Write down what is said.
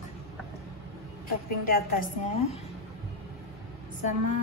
Topping di atasnya sama.